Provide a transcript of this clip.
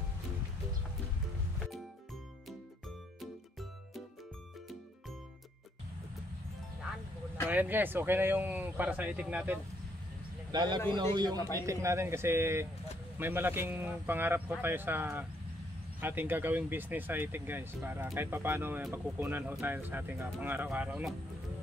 So ayan guys, okay na yung para sa itik natin. Lalago na ho yung itik natin kasi may malaking pangarap ko tayo sa ating gagawing business sa itik guys, para kahit papaano pagkukunan ho tayo sa ating pangaraw-araw, no.